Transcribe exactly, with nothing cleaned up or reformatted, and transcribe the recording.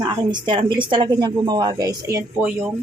Ng aking mister. Ang bilis talaga niya gumawa, guys. Ayan po yung